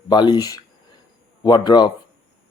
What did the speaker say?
বালিশ, ওয়ার্ড্রপ।